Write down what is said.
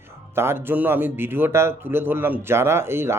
তার জন্য আমি ভিডিওটা তুলে ধরলাম। যারা এই।